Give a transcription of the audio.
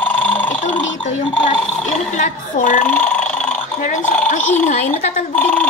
Itong dito, yung platform, meron siya, ang ingay, natatalbog yung